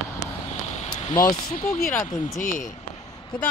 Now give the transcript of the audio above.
뭐 수국이라든지 그